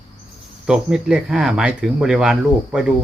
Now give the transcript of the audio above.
ตกมิตรเลข5หมายถึงบริวารลูกไปดู